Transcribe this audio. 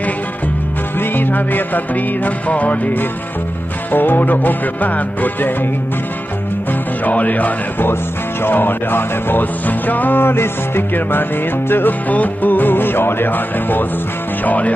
Blir han retad blir han farlig, och då åker man på däng. Charlie han är boss, Charlie han är boss. Charlie sticker man inte upp mot. Charlie han är boss, Charlie.